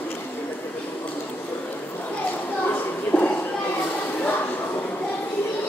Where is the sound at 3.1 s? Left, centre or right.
Left.